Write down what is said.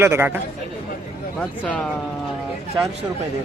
होतं काका? 400 रुपये.